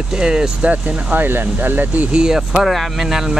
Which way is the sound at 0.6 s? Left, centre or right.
Right.